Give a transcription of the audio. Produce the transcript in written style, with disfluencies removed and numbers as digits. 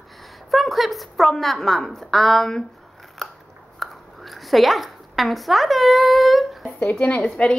From clips from that month. So yeah, I'm excited. So dinner is ready.